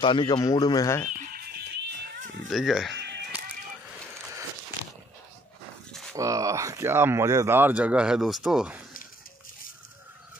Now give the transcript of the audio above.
तानी का मूड में है, ठीक है। वाह, क्या मज़ेदार जगह है दोस्तों।